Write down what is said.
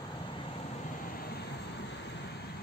(no speech)